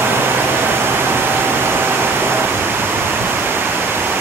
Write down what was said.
(no speech)